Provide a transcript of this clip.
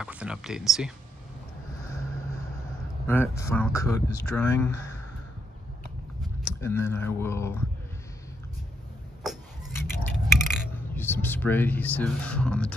With an update and see. All right, final coat is drying, and then I will use some spray adhesive on the